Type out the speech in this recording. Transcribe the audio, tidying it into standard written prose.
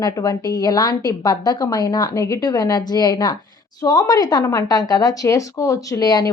ఉన్నటువంటి ఎలాంటి బద్ధకమైన negative energy అయినా, సోమరితనం అంటాం కదా, చేసుకోవచ్చులే అని.